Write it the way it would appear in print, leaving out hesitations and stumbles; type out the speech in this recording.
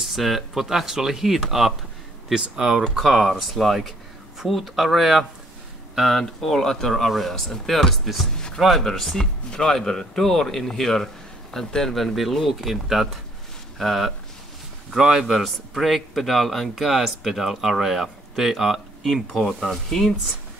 What actually heat up this our cars, like foot area and all other areas. And there is this driver door in here, and then when we look in that driver's brake pedal and gas pedal area, they are important hints.